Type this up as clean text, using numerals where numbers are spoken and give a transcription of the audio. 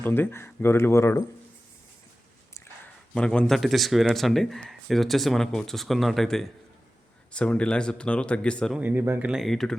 ఉంటుంది. గౌరెల్లి రోడ్. మనకు 133 square yards అండి. ఇది వచ్చేసి మనకు చూసుకున్నట్టయితే 70 ల్యాక్స్ చెప్తున్నారు, తగ్గిస్తారు. ఎనీ బ్యాంక్ వెళ్ళినా 80 టు